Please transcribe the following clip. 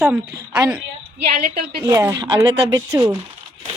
Some. And Yeah, a little bit. Yeah, a little bit too.